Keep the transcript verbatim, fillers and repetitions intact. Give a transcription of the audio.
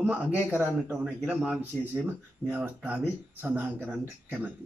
අගය කරන්නට ඕන කියලා මා විශේෂයෙන්ම මේ අවස්ථාවේ සඳහන් කරන්න කැමතියි.